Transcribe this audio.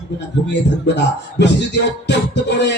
না, ঘুমিয়ে থাকবে না। বেশি যদি অত্যন্ত করে।